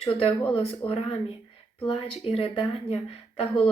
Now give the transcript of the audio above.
Чути голос у рамі, плач і ридання та голос.